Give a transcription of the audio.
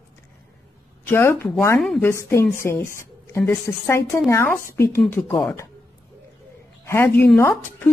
Job 1 verse 10 says, and this is Satan now speaking to God, "Have you not put